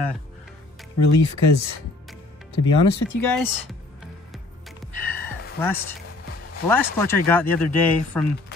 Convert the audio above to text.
Relief, because to be honest with you guys, the last clutch I got the other day from